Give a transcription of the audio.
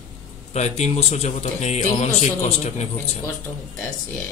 প্রায় 3 বছর যাবত আপনি এই অমানসিক কষ্টে আপনি ভুগছেন। কষ্ট হইতে আছি।